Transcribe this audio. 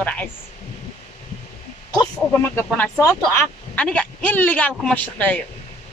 Dhacaysa qof ugama gabanayo, sababtoo ah aniga illegal kuma shaqeeyo.